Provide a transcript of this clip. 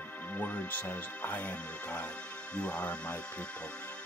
word says, I am your God. You are my people.